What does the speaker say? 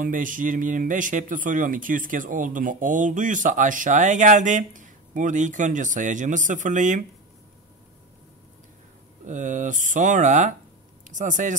15, 20, 25 hep de soruyorum 200 kez oldu mu? Olduysa aşağıya geldi. Burada ilk önce sayacımı sıfırlayayım. Sonra sayacı.